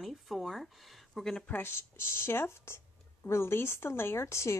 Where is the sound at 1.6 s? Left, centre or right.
Left.